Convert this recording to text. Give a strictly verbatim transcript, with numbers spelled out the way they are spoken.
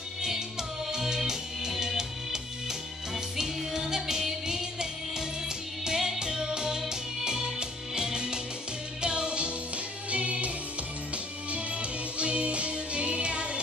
Something more here. I feel that maybe there's a secret door here, and I'm willing to go through this. Live with reality.